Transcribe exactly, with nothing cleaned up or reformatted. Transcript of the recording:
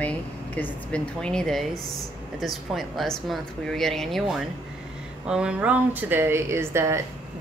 Because it's been twenty days. At this point last month we were getting a new one. What went wrong today is that